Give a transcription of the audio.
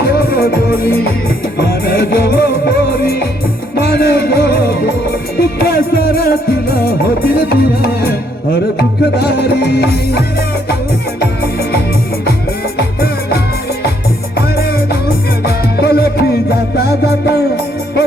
बोली मान जो बोरी मान जो दुःख सरतील होतील तुरा हर दुःखदारी. बोलती जाता जाता.